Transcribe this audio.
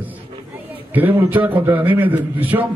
Queremos luchar contra la anemia y desnutrición.